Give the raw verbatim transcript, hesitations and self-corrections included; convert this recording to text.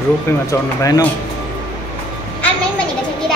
रोपवेमा चढ्नु पाएनौ। आमाले भनेको थियो कि।